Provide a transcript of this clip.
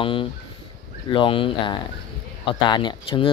ลองเอาตาเนี่ยชะเง้